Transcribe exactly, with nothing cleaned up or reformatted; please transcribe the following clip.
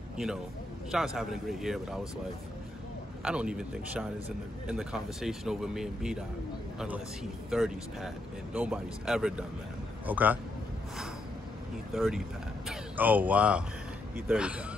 You know, Sean's having a great year, but I was like, I don't even think Sean is in the in the conversation over me and B-Dot unless he thirties Pat, and nobody's ever done that. Okay. He thirty Pat. Oh, wow. He thirty Pat.